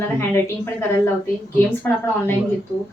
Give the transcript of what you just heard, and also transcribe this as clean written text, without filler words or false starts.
Handwriting पण करायला लावते, गेम्स पण आपण ऑनलाईन घेतो.